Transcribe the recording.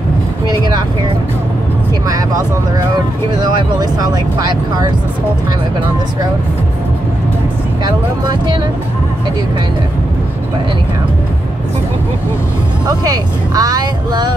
I'm gonna get off here, keep my eyeballs on the road, even though I've only saw like 5 cars this whole time I've been on this road. Gotta love Montana. I do kinda, but anyhow. Okay, I love